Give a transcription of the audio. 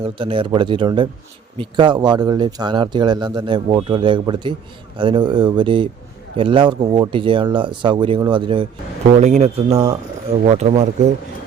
തന്നെ ഏർപ്പെടുത്തിയിട്ടുണ്ട്. മിക്ക വാർഡുകളിലെയും സ്ഥാനാർത്ഥികളെല്ലാം തന്നെ വോട്ടുകൾ രേഖപ്പെടുത്തി. അതിന് ഉപരി എല്ലാവർക്കും വോട്ട് ചെയ്യാനുള്ള സൗകര്യങ്ങളും അതിന് പോളിങ്ങിനെത്തുന്ന വോട്ടർമാർക്ക്.